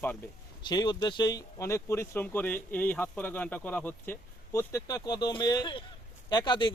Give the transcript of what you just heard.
পারবে। সেই উদ্দেশ্যেই অনেক পরিশ্রম করে এই হাত পরাগায়নটা করা হচ্ছে। প্রত্যেকটা কদমে একাধিক।